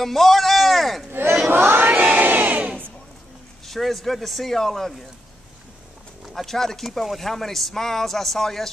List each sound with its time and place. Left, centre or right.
0.0 s a man's voice: centre
1.1 s crowd: right
1.5 s chant: right
3.6 s speech: centre
6.2 s speech: centre